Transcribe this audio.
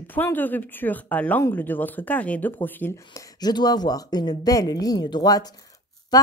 Point de rupture à l'angle de votre carré de profil, je dois avoir une belle ligne droite.